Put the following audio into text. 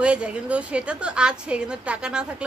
হয়ে যায়, কিন্তু সেটা তো আছে, কিন্তু টাকা না থাকলে।